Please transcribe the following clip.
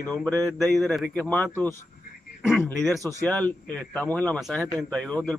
Mi nombre es Deider Enríquez Matos, líder social. Estamos en la Manzana 72 del